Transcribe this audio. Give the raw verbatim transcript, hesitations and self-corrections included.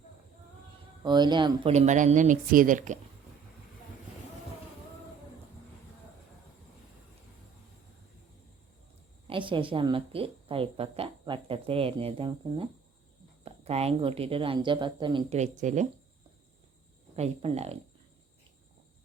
Oil പൊടിയും പാടെ ഒന്ന് മിക്സ് ചെയ്തെടുക്കുക. അതിന് ശേഷം നമുക്ക് കയ്പ്പക്ക വട്ടത്തിൽ അരിഞ്ഞത് നമുക്കൊന്ന് കായം കൂട്ടിയിട്ട് ഒരു അഞ്ചോ പത്തോ മിനിറ്റ് വെച്ചാൽ കയ്പ്പുണ്ടാവില്ല.